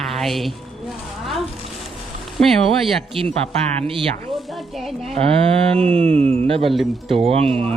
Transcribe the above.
าย แม่บอกว่าอยากกิ๋นป๋าปานอีหยัง เออ ได้บ่ลืมตวง